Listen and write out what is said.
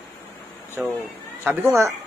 So, sabi ko nga,